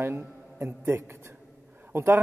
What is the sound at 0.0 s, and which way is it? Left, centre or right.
A man's voice, right.